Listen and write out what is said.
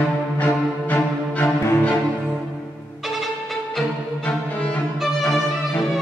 (no speech)